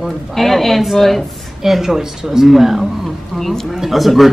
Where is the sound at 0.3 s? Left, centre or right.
Centre.